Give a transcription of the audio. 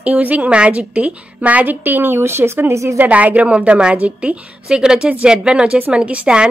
Using magic T. Magic టీని use చేసుకుని, this is the diagram of the magic T. So ఇక్కడ వచ్చేసి Z1 వచ్చేసి మనకి స్టాండ్.